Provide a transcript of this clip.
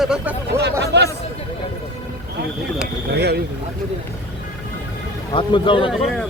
आतमध्ये जाऊ नका.